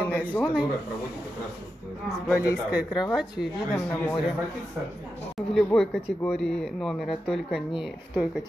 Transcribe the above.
Зоной с балийской кроватью и видом на море. В любой категории номера, только не в той категории.